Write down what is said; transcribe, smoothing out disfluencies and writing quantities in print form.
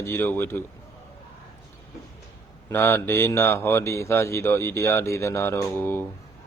ကြီးတို့ဝတ္ထု န တေန ဟောတိ အစရှိသော ဤတရားဒေသနာတော်ကို။